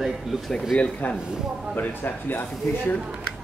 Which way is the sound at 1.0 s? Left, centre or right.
Left.